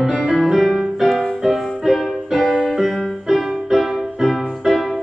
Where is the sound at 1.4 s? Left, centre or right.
Centre.